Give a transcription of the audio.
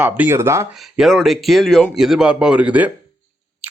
அப்படிங்கிறது தான் எல்லாருடைய கேள்வியாகவும் எதிர்பார்ப்பாகவும் இருக்குது.